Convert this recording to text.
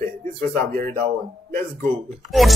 This is the first time I'm hearing that one. Let's go.